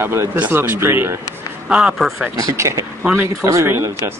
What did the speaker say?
How about a This looks pretty. Bieber? Ah, perfect. Okay. Want to make it full screen? Loves Justin.